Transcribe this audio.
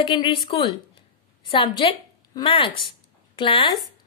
Secondary School. Subject Maths. Class.